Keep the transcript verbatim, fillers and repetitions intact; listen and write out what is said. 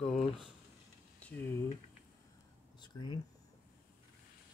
Goes to the screen.